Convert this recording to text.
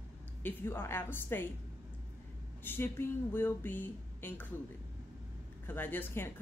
If you are out of state, shipping will be included, because I just can't.